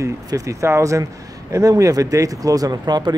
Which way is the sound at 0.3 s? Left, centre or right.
Right.